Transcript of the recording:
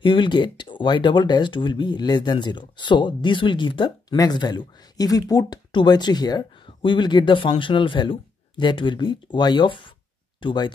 You will get y double dash will be less than 0. So this will give the max value. If we put 2 by 3 here, we will get the functional value that will be y of 2 by